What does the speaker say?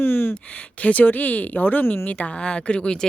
계절이 여름입니다. 그리고 이제